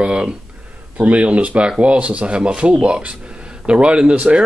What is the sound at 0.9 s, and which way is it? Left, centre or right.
Speech, right.